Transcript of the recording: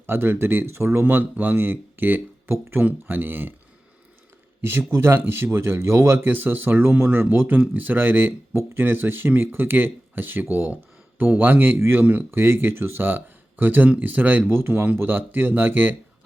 아들들이 솔로몬 왕에게 복종하니. 29장 25절 여호와께서 솔로몬을 모든 이스라엘의 목전에서 심히 크게 하시고 또 왕의 위엄을 그에게 주사 그전 이스라엘 모든 왕보다 뛰어나게.